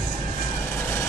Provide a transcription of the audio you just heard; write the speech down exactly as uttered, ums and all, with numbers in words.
(no speech)